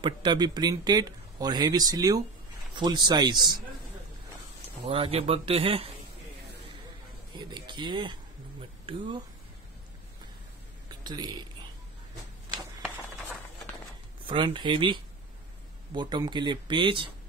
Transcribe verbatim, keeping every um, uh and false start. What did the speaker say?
दुपट्टा भी प्रिंटेड और heavy sleeve, full size. और आगे बढ़ते हैं, ये देखिए number two three, front heavy, bottom के लिए पेज।